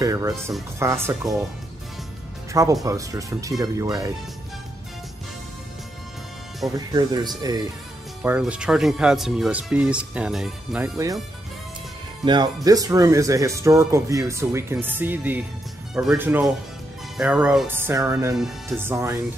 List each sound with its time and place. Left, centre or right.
0.0 s music: centre
0.7 s speech: centre
2.5 s speech: centre
6.9 s speech: centre
8.2 s speech: centre
12.6 s speech: centre
18.3 s speech: centre